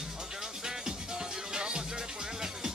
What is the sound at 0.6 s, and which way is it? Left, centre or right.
Music, centre.